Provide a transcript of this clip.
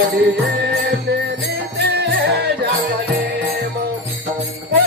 Name.